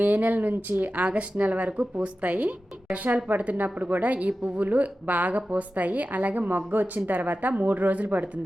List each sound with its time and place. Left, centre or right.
0.0 s speech: right